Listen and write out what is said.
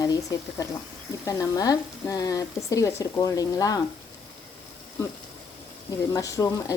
அதையும் சேர்த்துக்கலாம். இப்போ நம்ம பிசிறி வச்சுருக்கோம் இல்லைங்களா, இது மஷ்ரூம்.